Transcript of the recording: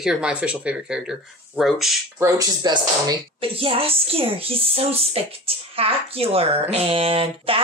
Here's my official favorite character, Roach. Roach is best pony. But Jaskier, he's so spectacular and